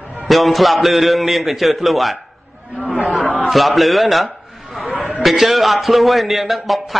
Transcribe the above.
ញោមធ្លាប់ឮរឿងនាងកញ្ជើធ្លុះអត់? ធ្លាប់ឮណា។ កញ្ជើអត់ធ្លុះទេ នាងហ្នឹងបុកថ